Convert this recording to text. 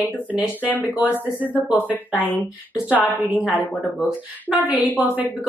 To finish them because this is the perfect time to start reading Harry Potter books. Not really perfect because